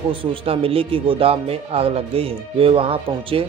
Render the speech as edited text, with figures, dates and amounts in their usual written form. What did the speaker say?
को सूचना मिली कि गोदाम में आग लग गई है। वे वहां पहुंचे।